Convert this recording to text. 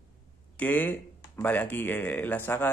Que, vale, aquí la saga.